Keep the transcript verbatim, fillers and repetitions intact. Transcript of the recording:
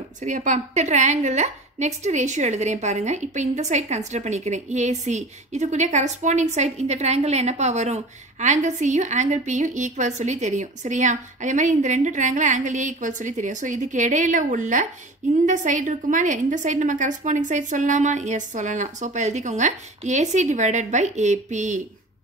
சரியாப்பா? இந்த ட்ரையாங்கிளில் next ratio எழுதுறேன் பாருங்க. இப்போ இந்த சைட் கன்சிடர் பண்ணிக்கிறேன் ஏசி. இதுக்குரிய கரஸ்பாண்டிங் சைட் இந்த ட்ரையாங்கிள் என்னப்பா வரும்? ஆங்கிள் சியும் ஆங்கிள் பியும் ஈக்குவல் சொல்லி தெரியும், சரியா? அதே மாதிரி இந்த ரெண்டு triangle angle A equal சொல்லி தெரியும். ஸோ இதுக்கு இடையில உள்ள இந்த சைடு இருக்குமா இல்லையா? இந்த சைடு நம்ம கரஸ்பாண்டிங் சைட் சொல்லலாமா? எஸ், சொல்லலாம். ஸோ இப்போ எழுதிக்கோங்க, AC divided by AB.